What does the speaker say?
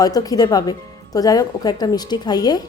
হয়তো খিদে পাবে। তো যাই হোক, ওকে একটা মিষ্টি খাইয়ে।